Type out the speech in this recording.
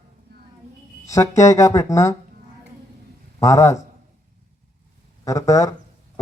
शक्य आहे का पेटणं? महाराज, खर तर.